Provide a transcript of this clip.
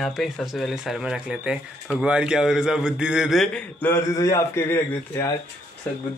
यहाँ पे सबसे पहले सर में रख लेते हैं, भगवान क्या भरोसा बुद्धि दे दे। लो अर्जुन भैया आपके भी रख देते हैं यार, सद्बुद्धि।